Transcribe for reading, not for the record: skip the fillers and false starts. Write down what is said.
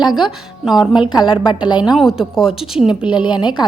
ఇలాగా normal colour బట్టలైనా ఉతుక్కోవచ్చు, చిన్నపిల్లలు అనే కాదు.